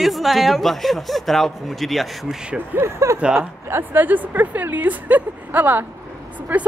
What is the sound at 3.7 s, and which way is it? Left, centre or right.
Speech, right.